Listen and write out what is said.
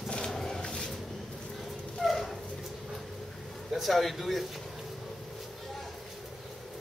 That's how you do it.